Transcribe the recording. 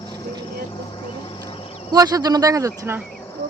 কুয়াশার জন্য দেখা যাচ্ছে না।